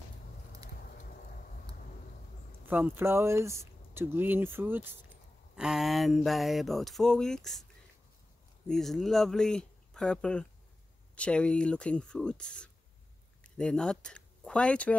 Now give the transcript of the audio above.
From flowers to green fruits, and by about 4 weeks, these lovely purple cherry looking fruits. They're not quite